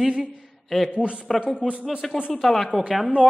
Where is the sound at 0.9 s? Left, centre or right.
Right.